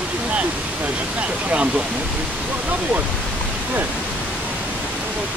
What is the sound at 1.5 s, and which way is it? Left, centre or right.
Speech, centre.